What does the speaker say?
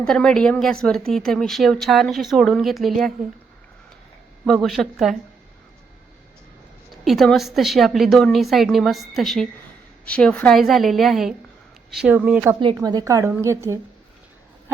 नंतर मीडियम गॅसवरती इथं मी शेव छान अशी सोडून घेतलेली आहे, बघू शकताय. इथं मस्त अशी आपली दोन्ही साईडनी मस्त अशी शेव फ्राय झालेली आहे. शेव मी एका प्लेटमध्ये काढून घेते.